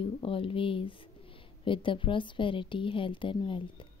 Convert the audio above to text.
You always with the prosperity, health and wealth.